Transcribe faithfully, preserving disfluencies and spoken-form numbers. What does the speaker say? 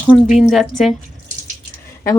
এখন দিন যাচ্ছে। এখন।